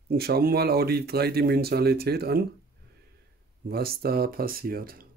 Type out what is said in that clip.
Dann schauen wir mal auch die Dreidimensionalität an, was da passiert.